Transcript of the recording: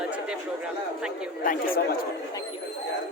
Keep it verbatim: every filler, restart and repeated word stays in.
Chitte program. Thank you. Thank you so much. Thank you.